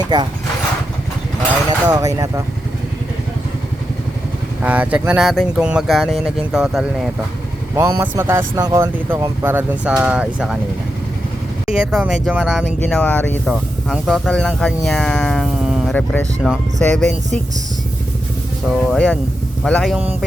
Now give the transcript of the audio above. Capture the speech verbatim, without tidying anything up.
Ka. Okay na to, okay na to. Ah, check na natin kung magkano yung naging total nito. Mukhang mas mataas ng konti ito kumpara dun sa isa kanina. Ito, medyo maraming ginawa rito. Ang total ng kanyang refresh, no, seven six. So, ayan. Malaki yung